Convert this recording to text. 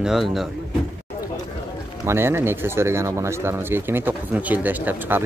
00. Mana yana Nexia so'ragan obunachilarimizga 2009-yilda ishlab chiqarilgan.